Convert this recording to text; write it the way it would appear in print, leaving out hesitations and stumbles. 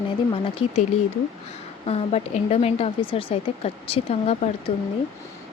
అనేది మనకి తెలియదు. But endowment officers అయితే ఖచ్చితంగా పడుతుంది.